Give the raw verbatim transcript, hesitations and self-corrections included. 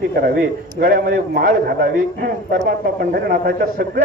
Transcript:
करावी, गळ्यामध्ये माळ घालावी. परमात्मा पंढरीनाथाच्या सगळ्या.